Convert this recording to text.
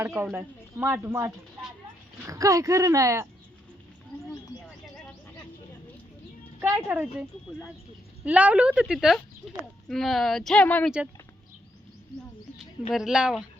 अडकवलाय माठ माठ. काय खरं नाही. काय करायचंय? लावलं होतं तिथं छाया मामीच्यात. बरं लावा.